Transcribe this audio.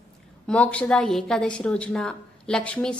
మోక్షద ఏకాదశి రోజున లక్ష్మీ.